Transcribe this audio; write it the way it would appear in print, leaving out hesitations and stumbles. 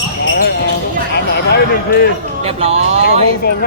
ให้อาหน่อยไปหนึ่งที เรียบร้อย เอกพงศ์ส่ง